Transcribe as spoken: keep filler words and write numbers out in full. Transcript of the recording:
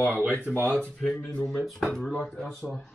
Er jo rigtig meget til penge lige nu, mens mit ødelagt er så.